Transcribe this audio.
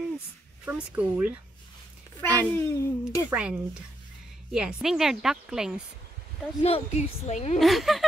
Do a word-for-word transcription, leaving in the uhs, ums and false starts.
From school. Friend. And friend. Yes. I think they're ducklings. Not gooselings.